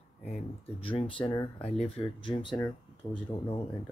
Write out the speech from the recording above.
And the Dream Center. I live here at the Dream Center, those who don't know. And